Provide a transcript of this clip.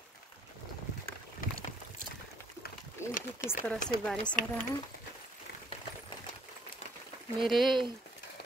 किस तरह से बारिश आ रहा है। मेरे।